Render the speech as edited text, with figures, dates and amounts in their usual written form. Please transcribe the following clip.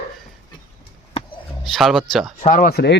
ষাঁড় বাচ্চা। ষাঁড় বাছুর।